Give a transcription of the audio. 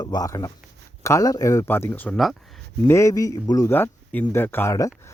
வாகனம். கலர் எது பார்த்தீங்கன்னு சொன்னால் நேவி ப்ளூ தான் இந்த காரோட.